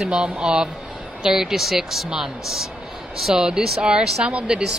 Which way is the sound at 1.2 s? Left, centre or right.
Centre.